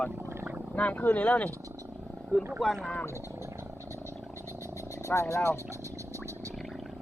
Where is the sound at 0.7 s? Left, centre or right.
Left.